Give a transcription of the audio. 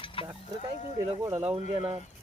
Doctor काय गोडीला गोडा लावून देणार.